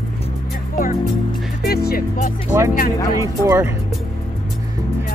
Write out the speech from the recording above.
Yeah, 4. The fifth ship. Well, 6 1, 2, 3, 4.